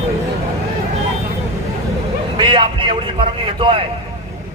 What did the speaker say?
मी आपली एवढी परवानगी घेतोय.